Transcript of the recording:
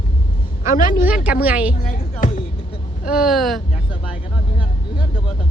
เอานอนอยู่เฮือนกะเมื่อย เมื่อยคือเก่าอีก เออ อยากสบายก็นอนอยู่เฮือน อยู่เฮือนก็บ่ส